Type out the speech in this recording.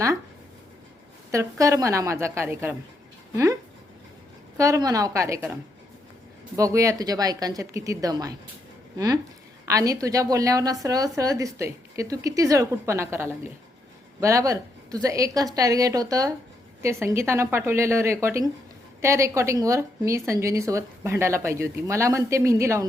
ना, तर कर म्हणा माझा कार्यक्रम, हं? कर म्हणाव कार्यक्रम, बघूया तुझ्या बायकांच्यात किती दम आहे, हं? आणि तुझ्या बोलण्यावरनं सरळ सरळ दिसतोय की तू किती जळकुटपणा करा लागले, बराबर? तुझं एकच टार्गेट होतं, ते संगीतानं पाठवलेलं रेकॉर्डिंग. त्या रेकॉर्डिंगवर मी संजीवनीसोबत भांडायला पाहिजे होती. मला म्हणते मेहंदी लावून.